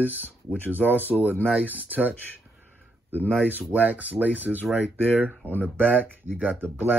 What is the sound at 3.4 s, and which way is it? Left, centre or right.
Speech, right.